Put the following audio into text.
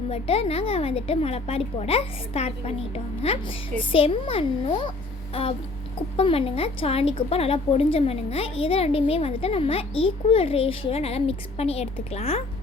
கும்பிட்டு நாங்கள் வந்துட்டு முளைப்பாரி போட ஸ்டார்ட் பண்ணிட்டோங்க. செம்மண்ணும் குப்பை மண்ணுங்க, சாணி குப்பை நல்லா பொடிஞ்ச மண்ணுங்க. இது ரெண்டுமே வந்துட்டு நம்ம ஈக்குவல் ரேஷியோவில் நல்லா மிக்ஸ் பண்ணி எடுத்துக்கலாம்.